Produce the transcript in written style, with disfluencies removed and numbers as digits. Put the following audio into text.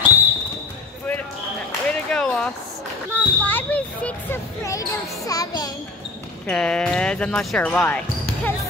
Way to go, Ross. Mom, why was 6 afraid of 7? Because I'm not sure why. Because